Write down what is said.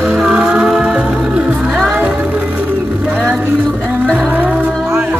I agree that you and I.